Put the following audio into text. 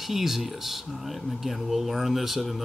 Ctesias. All right, and again, we'll learn this at another